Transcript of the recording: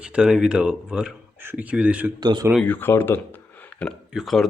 İki tane vida var. Şu iki vidayı söktükten sonra yukarıdan, yani yukarıdan.